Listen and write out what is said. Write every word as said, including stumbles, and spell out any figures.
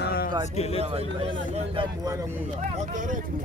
Squelette.